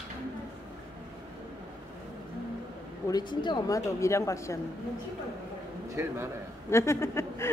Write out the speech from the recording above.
우리 친정 엄마도 밀양박씨였는데. 제일 많아요.